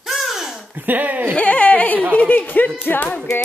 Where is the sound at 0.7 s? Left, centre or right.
Right.